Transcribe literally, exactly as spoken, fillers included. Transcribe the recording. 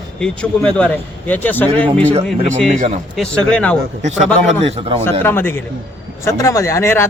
हे इच्छुक उमेदवार आहे. याचे सगळे मेरी मम्मी का- मेरी मम्मी का नाम. हे सगळे नाव हे सतरामधले, सतरामध्ये. सतरामध्ये गेले, सतरामध्ये आणि हे.